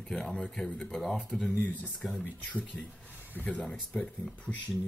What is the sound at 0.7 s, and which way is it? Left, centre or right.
Speech, centre.